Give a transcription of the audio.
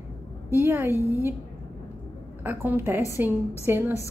E aí acontecem cenas.